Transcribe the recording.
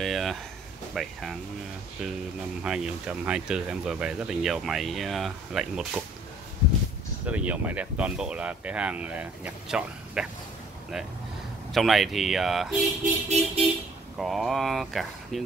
7 tháng 4 năm 2024 em vừa về rất là nhiều máy lạnh một cục, rất là nhiều máy đẹp, toàn bộ là cái hàng nhặt chọn đẹp. Đấy. Trong này thì có cả những.